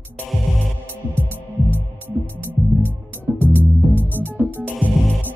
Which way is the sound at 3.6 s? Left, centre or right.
Left.